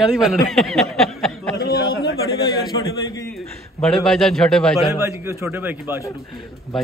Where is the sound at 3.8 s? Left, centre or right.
Centre.